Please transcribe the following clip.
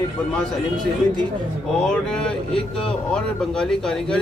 एक बदमाश अलीम से हुई थी और एक और बंगाली कारीगर।